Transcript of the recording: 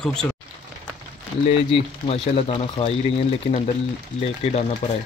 खूबसूरत। ले जी माशाल्लाह दाना खा ही रही हैं, लेकिन अंदर लेके डालना पड़ा है।